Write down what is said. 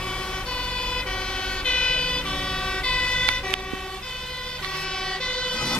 (no speech)